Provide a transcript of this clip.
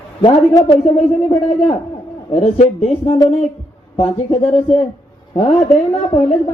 जा तिकडे, पैसे पैसे नाही भेटायचा. अरे शेठ, देस ना दोन एक 5-1 हजार असे. हा, दे ना पहिलेच.